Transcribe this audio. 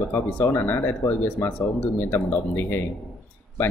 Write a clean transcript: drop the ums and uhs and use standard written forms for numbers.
បើខុសពី0អាណាដែលធ្វើឲ្យវាស្មើ0គឺមានតែម្ដុំនេះទេ។